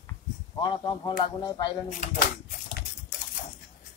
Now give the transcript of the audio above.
କ'ଣ ତମ ଫୋନ୍ ଲାଗୁନାହିଁ, ପାଇଲନି, ବୁଝିପାରିଲି।